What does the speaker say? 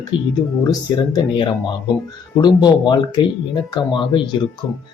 இது ஒரு சிறந்த நேரமாகும். குடும்ப வாழ்க்கை இணக்கமாக இருக்கும்.